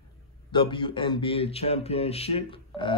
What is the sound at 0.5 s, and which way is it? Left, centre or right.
Speech, centre.